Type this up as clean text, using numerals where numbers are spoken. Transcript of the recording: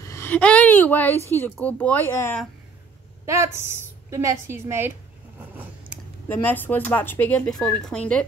Anyways, he's a good boy. That's the mess he's made. The mess was much bigger before we cleaned it.